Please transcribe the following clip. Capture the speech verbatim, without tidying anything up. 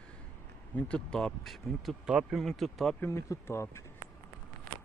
Muito top, muito top, muito top, muito top.